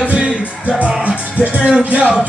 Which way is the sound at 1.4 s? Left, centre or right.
Right.